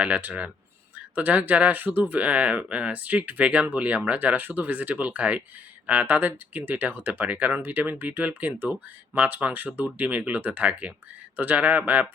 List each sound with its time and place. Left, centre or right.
0.0 s speech: right